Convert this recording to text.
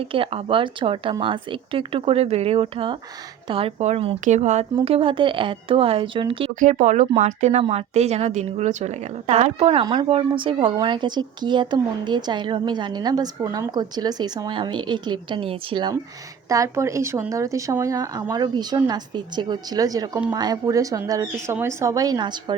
থেকে আবার 6টা মাস একটু একটু করে বেড়ে ওঠা, তারপর মুখে ভাত, মুখে ভাতের এত আয়োজন কি চোখের পলক মারতে না মারতেই যেন দিনগুলো চলে গেল। তারপর আমার বরমশাই ভগবানের কাছে কী এত মন দিয়ে চাইলো আমি জানি না, বাস প্রণাম করছিল, সেই সময় আমি এই ক্লিপটা নিয়েছিলাম। তারপর এই সন্ধ্যারতির সময় না আমারও ভীষণ নাচতে ইচ্ছে করছিল, যেরকম মায়াপুরে সন্ধ্যারতির সময় সবাই নাচ করে।